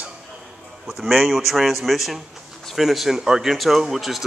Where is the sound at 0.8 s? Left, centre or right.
Centre.